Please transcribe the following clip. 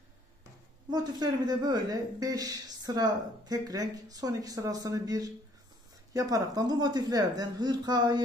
Motiflerimi de böyle 5 sıra tek renk, son 2 sırasını bir yaparaktan bu motiflerden hırka,